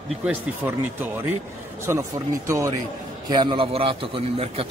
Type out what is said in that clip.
Di questi fornitori. Sono fornitori che hanno lavorato con il mercato.